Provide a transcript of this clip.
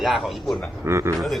ยากของญี่ปุ่นอ่ะ อืมอืม รู้สึก